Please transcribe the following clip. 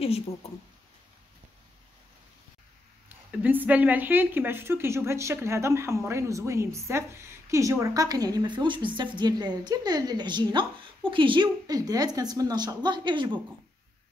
يعجبوكم. بالنسبة للمالحين كما شفتوا كيجيو بهذا الشكل هذا محمرين وزوينين بزاف، كيجيو رقاقين يعني ما فيهمش بزاف ديال العجينة، وكيجيو لذاذ. كنتمنى ان شاء الله يعجبوكم.